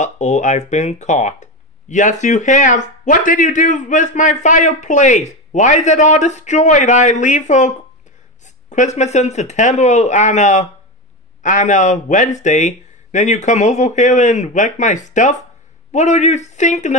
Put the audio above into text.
Uh-oh, I've been caught. Yes, you have. What did you do with my fireplace? Why is it all destroyed? I leave for Christmas in September on a Wednesday. Then you come over here and wreck my stuff? What are you thinking?